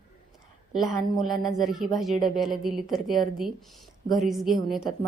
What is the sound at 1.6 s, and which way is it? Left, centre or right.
A woman's voice, centre.